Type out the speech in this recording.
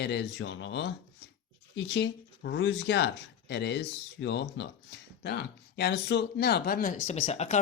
Erozyonu. 2. Rüzgar erozyonu. Tamam. Yani su ne yapar? İşte mesela akar.